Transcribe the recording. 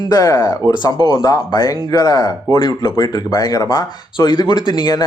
இந்த ஒரு சம்பவம் தான் பயங்கர கோலிவுட்டில் போயிட்டுருக்கு பயங்கரமாக. ஸோ இது குறித்து நீங்கள் என்ன